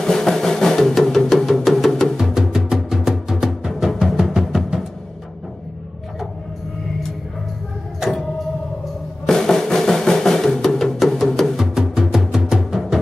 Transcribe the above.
(no speech)